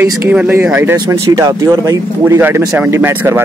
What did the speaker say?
इसकी मतलब ये high adjustment seat आती है और भाई पूरी गाड़ी में 70 मैट्स करवा।